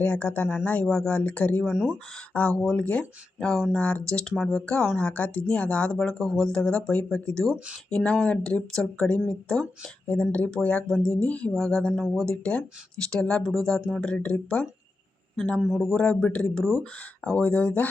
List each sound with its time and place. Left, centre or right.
0.0 s speech: centre
1.7 s speech: centre
2.5 s speech: centre
7.5 s speech: centre
7.9 s speech: centre
10.1 s speech: centre
15.8 s speech: centre